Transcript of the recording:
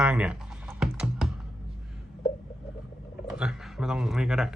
างเนี่ย ไม่ต้องนี่ก็ได้